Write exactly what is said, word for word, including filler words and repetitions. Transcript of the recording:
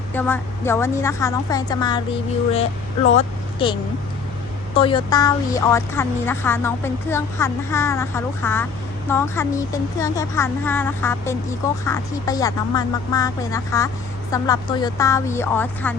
เดี๋ยวมาเดี๋ยววันนี้นะคะ น้องแฟงจะมารีวิวรถเก๋ง Toyota Vios คันนี้นะคะ น้องเป็นเครื่องพันห้านะคะ ลูกค้า น้องคันนี้เป็นเครื่องแค่พันห้านะคะ เป็นอีโคคาร์ที่ประหยัดน้ำมันมาก ๆ เลยนะคะสำหรับ Toyota Vios คัน